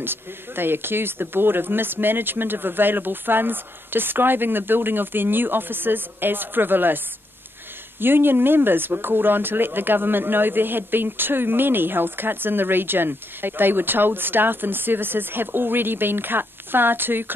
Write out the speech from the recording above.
They accused the board of mismanagement of available funds, describing the building of their new offices as frivolous. Union members were called on to let the government know there had been too many health cuts in the region. They were told staff and services have already been cut far too.